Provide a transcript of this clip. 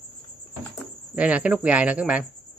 Đây là cái nút gài nè các bạn.